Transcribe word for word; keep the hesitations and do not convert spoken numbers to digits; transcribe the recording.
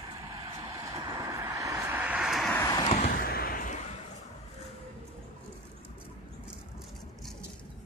(no speech)